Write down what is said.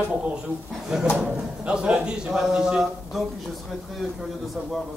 Pour qu'on joue. Non, cela dit, j'ai pas triché. Donc, je serais très curieux de savoir.